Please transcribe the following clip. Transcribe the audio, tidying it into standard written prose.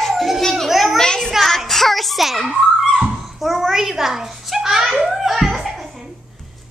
Where were you guys? A person. Where were you guys? Oh, I wasn't with him.